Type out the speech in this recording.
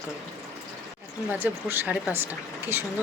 করবো। এখন বাজে ভোর 5:30। কি সুন্দর।